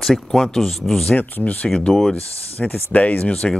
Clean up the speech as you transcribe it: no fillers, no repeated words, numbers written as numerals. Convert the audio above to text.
sei quantos 200 mil seguidores, 110 mil seguidores.